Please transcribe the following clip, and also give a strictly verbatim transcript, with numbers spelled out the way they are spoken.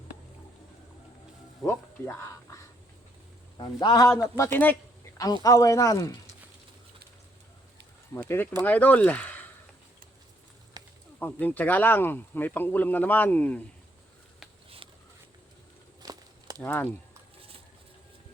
Whoop, yeah. Tandahan at matinik ang kawenan. Matinik mga idol. Konting tiyaga lang, may pangulam na naman. Yan.